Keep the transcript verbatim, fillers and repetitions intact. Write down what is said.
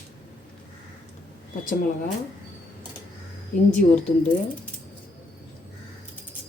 பச்சை மிளகா, இஞ்சி ஒரு துண்டு.